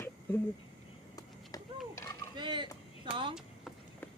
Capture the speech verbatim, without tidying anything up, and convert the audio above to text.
สี่สอง